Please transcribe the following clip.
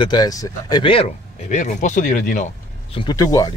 ZS. È vero, non posso dire di no. Sono tutte uguali.